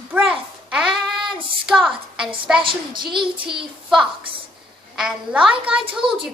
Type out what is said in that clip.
Breath and Scott, and especially GT Fox. And like I told you